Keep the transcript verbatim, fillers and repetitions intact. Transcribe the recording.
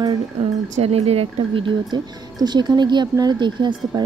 চ্যানেলের একটা ভিডিওতে, তো সেখানে গিয়ে আপনারা দেখে আসতে পারেন।